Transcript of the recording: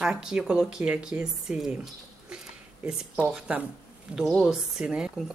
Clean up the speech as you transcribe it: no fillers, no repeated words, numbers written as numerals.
Aqui eu coloquei aqui esse porta doce, né? Com